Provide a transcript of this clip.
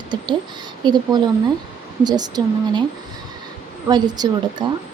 എടുത്തിട്ട് ഇതുപോലെ ഒന്ന് ജസ്റ്റ് ഒന്നിങ്ങനെ വലിച്ചു കൊടുക്കുക.